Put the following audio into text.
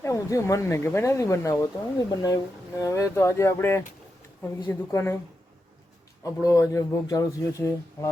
એવું થયું મનને કે ભાઈ નથી બનાવવો તો નથી બનાવ્યું. ને હવે તો આજે આપણે આવી ગઈ છે દુકાને. આપણો આજે બ્લોગ ચાલુ થયો છે.